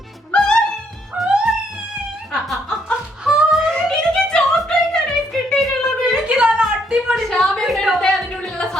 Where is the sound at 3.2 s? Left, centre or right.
Centre.